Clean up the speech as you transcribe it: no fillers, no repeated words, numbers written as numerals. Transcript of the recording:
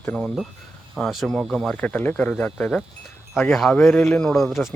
ಒಂದು ಶಿವಮೊಗ್ಗ ಮಾರ್ಕೆಟಲ್ಲಿ ಖರೀದಿ ಆಗ್ತಾಯಿದೆ. ಹಾಗೆ ಹಾವೇರಿಯಲ್ಲಿ ನೋಡೋದಾದ್ರೆ.